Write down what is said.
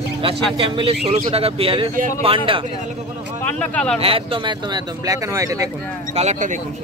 Russian ক্যাম্বেলের 1600 টাকা পেয়ারের পান্ডা। পান্ডা colour. একদম একদম একদম ব্ল্যাক এন্ড হোয়াইটে দেখুন কালারটা দেখুন।